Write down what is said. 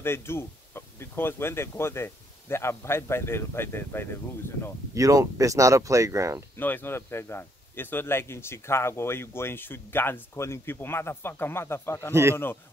They do, because when they go there, they abide by the rules. You don't. It's not a playground. No, it's not a playground. It's not like in Chicago where you go and shoot guns, calling people motherfucker, motherfucker. No, no, no.